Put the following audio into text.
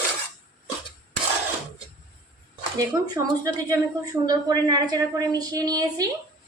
দেখুন, সমস্ত কিছু আমি খুব সুন্দর করে নাড়াচাড়া করে মিশিয়ে নিয়েছি।